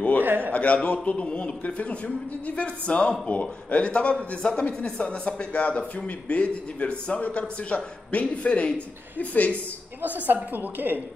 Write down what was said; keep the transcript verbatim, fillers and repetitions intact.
É. Agradou todo mundo, porque ele fez um filme de diversão, pô. Ele tava exatamente nessa, nessa pegada, filme B de diversão, eu quero que seja bem diferente. E fez. E você sabe que o look é ele.